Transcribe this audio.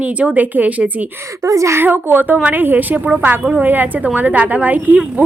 নিজেও দেখে এসেছি। তো যাই হোক, ও তো মানে হেসে পুরো পাগল হয়ে যাচ্ছে। তোমাদের দাদাভাই কি।